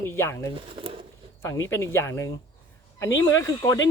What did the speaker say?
อีกอย่างหนึ่ง ฝั่งนี้เป็นอีกอย่างหนึ่ง อันนี้มันก็คือ Golden